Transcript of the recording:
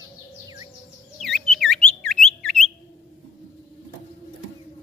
(no speech)